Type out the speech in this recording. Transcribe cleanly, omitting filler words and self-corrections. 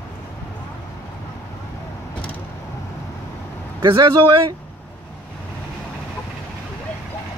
¿Qué es eso, güey?